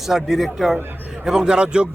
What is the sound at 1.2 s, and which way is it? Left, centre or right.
Speech, centre.